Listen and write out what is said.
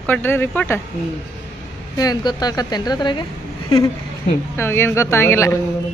ಕೊಟ್ರಿ ರಿಪೋರ್ಟ್? ಏನು ಗೊತ್ತಾಕತ್ತೇನ್ರಿ ಅದ್ರಾಗ? ನಮಗೇನು ಗೊತ್ತಾಗಿಲ್ಲ.